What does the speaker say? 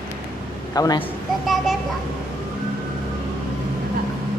Kak Unes.